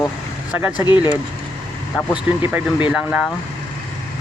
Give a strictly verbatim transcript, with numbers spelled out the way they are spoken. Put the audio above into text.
Sagad sa gilid, tapos twenty-five yung bilang ng